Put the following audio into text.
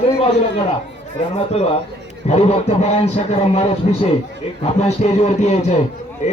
बाजूला काढा रंगनाथ पैलवान. हरिभक्त परायण सखाराम महाराज पिसे, आपण स्टेजवरती यायचंय.